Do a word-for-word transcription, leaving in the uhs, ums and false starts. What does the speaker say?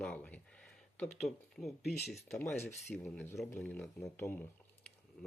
Аналоги. Тобто, ну, більшість, та майже всі вони зроблені на, на тому.